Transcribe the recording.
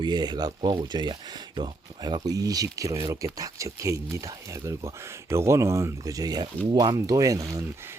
해갖고 그죠? 예, 요 해갖고 20km 이렇게 딱 적혀 있습니다. 예, 그리고 요거는 그죠? 예, 우암도에는.